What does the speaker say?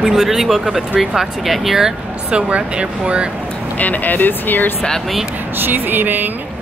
We literally woke up at 3 o'clock to get here, so we're at the airport and Ed is here, sadly. She's eating.